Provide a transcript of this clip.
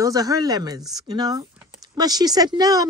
Those are her lemons, you know. But she said, no, I'm